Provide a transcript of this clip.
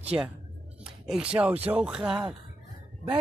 Ik zou zo graag.